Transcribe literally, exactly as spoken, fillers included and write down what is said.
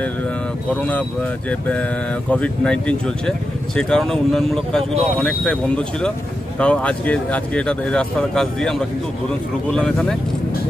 Corona যে Covid nineteen চলছে, সে কারণে উন্নয়নমূলক কাজগুলো অনেকটাই বন্ধ ছিল। তাও আজকে আজকে এটা এই রাস্তার কাজ দিয়ে আমরা কিন্তু উদ্বোধন শুরু করলাম এখানে।